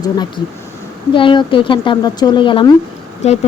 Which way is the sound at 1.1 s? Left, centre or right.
Centre.